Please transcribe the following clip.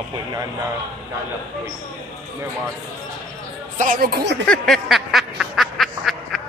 .9999. Wait, never mind. Stop recording.